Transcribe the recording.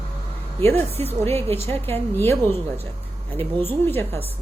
Ya da siz oraya geçerken niye bozulacak? Yani bozulmayacak aslında.